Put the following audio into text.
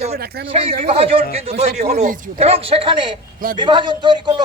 সেই বিভাজন কিন্তু তৈরি হলো এবং সেখানে বিভাজন তৈরি করলো।